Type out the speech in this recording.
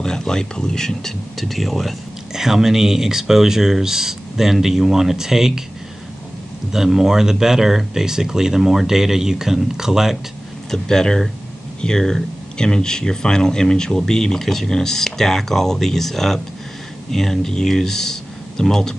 That light pollution to deal with. How many exposures then do you want to take? The more the better. Basically, the more data you can collect, the better your image, your final image will be, because you're going to stack all of these up and use the multiple.